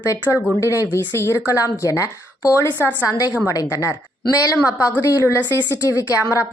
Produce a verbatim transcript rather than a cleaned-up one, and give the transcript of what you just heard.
Petrol குண்டினை வீசி இருக்கலாம் என போலீசார் சந்தேகமடைந்தனர். மேலும் அப்பகுதியில் உள்ள சிசிடிவி கேமரா.